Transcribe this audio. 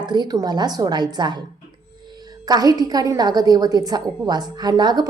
रात्री तुम्हाला सोडायचा आहे. काही ठिकाणी नागदेवतेचा उपवास हा नाग.